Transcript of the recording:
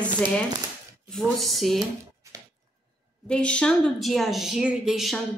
É você deixando de agir, deixando